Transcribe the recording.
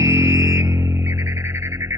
(no speech)